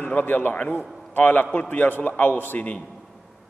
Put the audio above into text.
Radhiyallahu anhu qala qultu ya Rasulullah awsini.